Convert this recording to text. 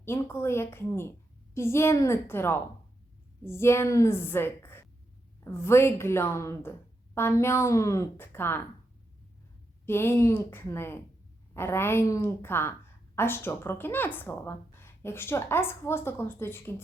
Інколи як ні. Piętro, język, wygląd, pamiątka, piękny, ręka. А що про кінець слова? Якщо «с» хвостиком стоїть в кінці.